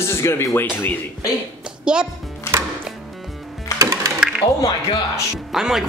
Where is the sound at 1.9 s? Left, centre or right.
Centre.